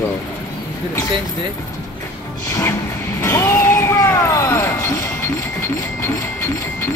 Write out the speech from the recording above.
He's gonna change there.